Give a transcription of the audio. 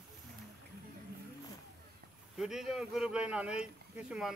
जुदि जोङो गोरोबलायनानै किसुमान।